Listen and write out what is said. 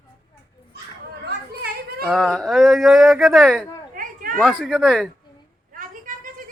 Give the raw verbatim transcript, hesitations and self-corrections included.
হ্যাঁ, এই এই, এই, একে দে, মাসিকে দে।